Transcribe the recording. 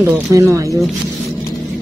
ดอกน้อยๆ อยู่